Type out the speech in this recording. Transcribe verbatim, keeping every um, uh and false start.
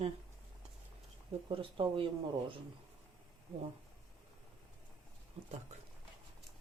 Використовуємо морожену. О, отак.